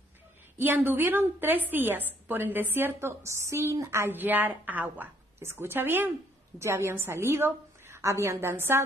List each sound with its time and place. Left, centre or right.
0.6 s a woman's voice: right